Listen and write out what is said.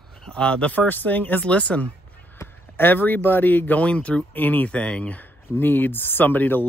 The first thing is listen. Everybody going through anything needs somebody to